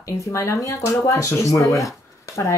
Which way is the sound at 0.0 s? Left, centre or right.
Left.